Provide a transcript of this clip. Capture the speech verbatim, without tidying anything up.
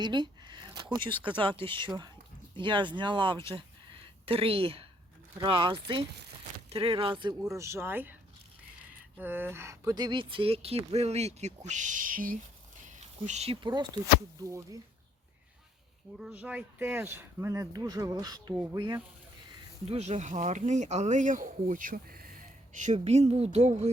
Хочу сказати, що я зняла вже три рази, три рази урожай. Подивіться, які великі кущі. Кущі просто чудові. Урожай теж мене дуже влаштовує, дуже гарний, але я хочу, щоб він був довго.